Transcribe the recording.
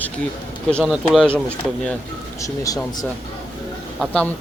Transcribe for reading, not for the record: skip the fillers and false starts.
Tylko że one tu leżą już pewnie 3 miesiące. A tam.